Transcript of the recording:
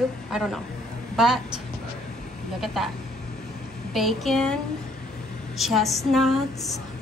I don't know. But look at that. Bacon, chestnuts,